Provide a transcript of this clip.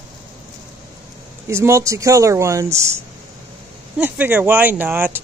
These multicolor ones. I figure, why not?